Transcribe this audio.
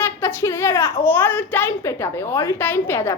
একটা ছেলে যারা অল টাইম পেটাবে, অল টাইম পেদাবে।